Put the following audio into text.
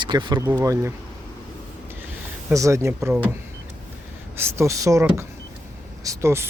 Фарбування. Заднє право. 140, 140.